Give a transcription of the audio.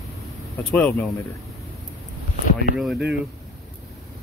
a 12 millimeter. All you really do